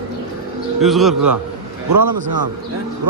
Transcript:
140 lira. Buralı mısın abi? He?